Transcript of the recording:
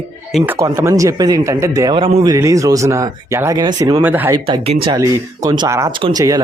ఇంకా కొంతమంది చెప్పేది ఏంటంటే దేవరా మూవీ రిలీజ్ రోజున ఎలాగైనా సినిమా మీద హైప్ తగ్గించాలి, కొంచెం అరాచకం చేయాలి.